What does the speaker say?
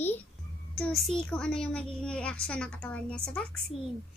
To see kung ano yung magiging reaction ng katawan niya sa vaccine.